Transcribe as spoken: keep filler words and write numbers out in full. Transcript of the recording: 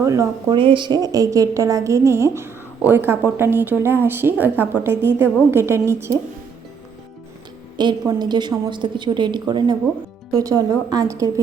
Lock করে এসে এই গেটটা লাগিয়ে নিয়ে ওই কাপড়টা নিয়ে চলে আসি। ওই কাপড়টা দিয়ে দেবো গেটের নিচে। এরপর নিজের সমস্ত কিছু রেডি করে নেব। তো চলো আজকের।